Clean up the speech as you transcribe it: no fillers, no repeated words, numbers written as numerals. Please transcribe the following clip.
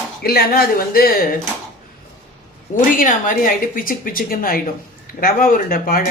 இல்லைன்னா அது வந்து உருகின மாதிரி ஆகிட்டு பிச்சுக்கு பிச்சுக்குன்னு ஆகிடும். ரவா உருண்டை பாழ.